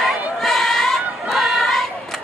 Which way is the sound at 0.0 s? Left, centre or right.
Centre.